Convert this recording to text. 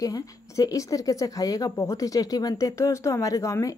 हैं। इसे इस तरीके से खाइएगा, बहुत ही टेस्टी बनते हैं। तो दोस्तों हमारे गांव में।